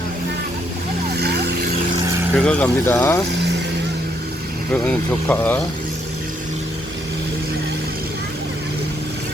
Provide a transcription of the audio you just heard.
들어갑니다. 들어가는 조카.